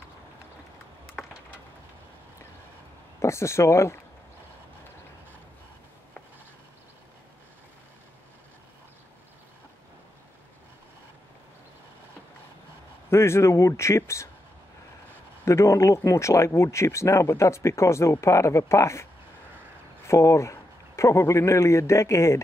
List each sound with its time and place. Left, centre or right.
3.2 s speech: left
13.1 s speech: left
15.4 s speech: left
20.1 s a man's voice: left